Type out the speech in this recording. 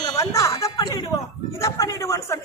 வந்தா அதை பண்ணிடுவோம் இதை பண்ணிடுவோம்னு சொல்லி.